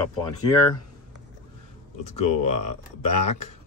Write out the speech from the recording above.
Up on here. Let's go back.